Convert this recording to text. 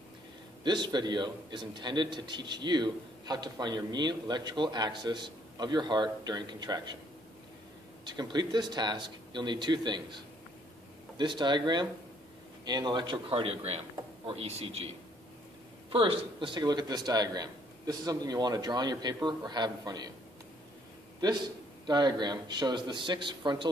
This video is intended to teach you how to find your mean electrical axis of your heart during contraction. To complete this task, you'll need two things: this diagram and electrocardiogram, or ECG. First, let's take a look at this diagram. This is something you want to draw on your paper or have in front of you. This diagram shows the six frontal